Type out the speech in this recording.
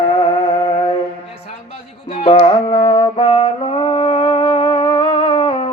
বলো বলো।